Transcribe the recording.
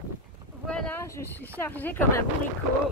Voilà, je suis chargée comme un bourricot.